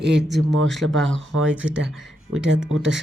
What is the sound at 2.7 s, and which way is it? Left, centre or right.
Speech, right.